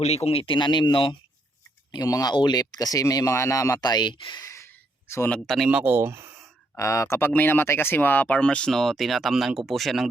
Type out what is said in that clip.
Huli kong itinanim, no, yung mga ulip kasi may mga namatay. So nagtanim ako. Kapag may namatay kasi mga farmers, no, tinatamnan ko po siya ng